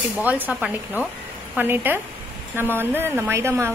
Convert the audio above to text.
பால்ஸாக பண்ணிக்கணும். பண்ணிவிட்டு நம்ம வந்து இந்த மைதா மாவு.